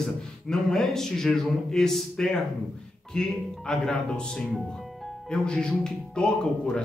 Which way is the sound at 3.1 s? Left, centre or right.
Centre.